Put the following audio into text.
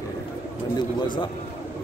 Bandeko baza.